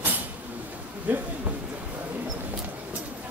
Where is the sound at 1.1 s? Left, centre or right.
Right.